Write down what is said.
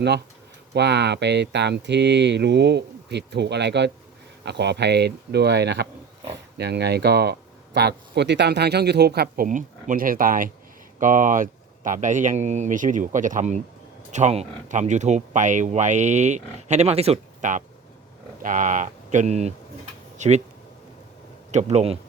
เนาะ ว่าไปตามที่รู้ผิดถูกอะไรก็ ขออภัยด้วยนะครับ ยังไงก็ฝากกดติดตามทางช่อง YouTube ครับ ผมมนชัยสไตล์ก็ตราบใดที่ยังมีชีวิตอยู่ก็จะทำ ช่องทำ YouTube ไปไว้ ให้ได้มากที่สุดตราบ จน ชีวิต จบลง